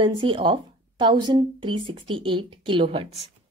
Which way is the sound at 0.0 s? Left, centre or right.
Right.